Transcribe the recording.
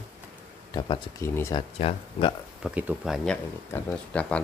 Dapat segini saja, nggak begitu banyak ini karena sudah.